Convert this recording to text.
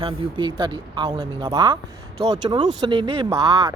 ချန်ပီယံပရိသတ်တွေအားလုံးလည်းမင်္ဂလာပါ။တော့ကျွန်တော်တို့စနေနေ့မှာ